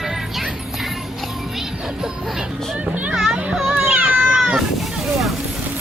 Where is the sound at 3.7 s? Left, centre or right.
Right.